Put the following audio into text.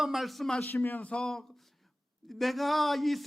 말씀하시면서 내가 이